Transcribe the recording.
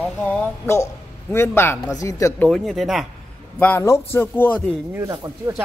Nó có độ nguyên bản và zin tuyệt đối như thế nào. Và lốp sơ cua thì như là còn chưa.